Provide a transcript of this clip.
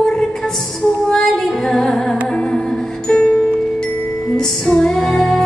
Por casualidad, un sueño.